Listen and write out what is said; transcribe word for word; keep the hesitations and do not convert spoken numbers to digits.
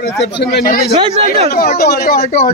Reception venue. Wait, wait, wait.